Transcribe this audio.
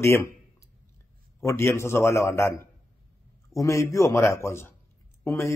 ODM sasa wale wa ndani, umeibiwa mara ya kwanza.